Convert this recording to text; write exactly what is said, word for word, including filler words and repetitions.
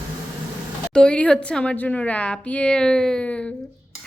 তৈরি হচ্ছে আমার জন্য র্যাপ। ইয়ে।